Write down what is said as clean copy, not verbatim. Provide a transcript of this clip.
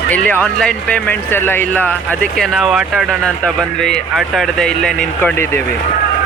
ಇಲ್ಲಿ online payments ಎಲ್ಲ ಇಲ್ಲ, ಅದಕ್ಕೆ ನಾವು ಆಟ ಆಡೋಣ ಅಂತ ಬಂದ್ವಿ. ಆಟ ಆಡದೆ ಇಲ್ಲೇ ನಿಂತ್ಕೊಂಡಿದ್ದೀವಿ.